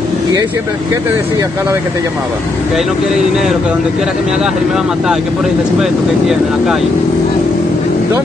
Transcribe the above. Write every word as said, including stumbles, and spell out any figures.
Y él siempre, ¿qué te decía cada vez que te llamaba? Que él no quiere dinero, que donde quiera que me agarre me va a matar, que por el respeto que tiene en la calle. ¿Dónde?